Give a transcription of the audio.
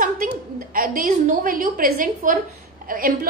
Something, there is no value present for employee.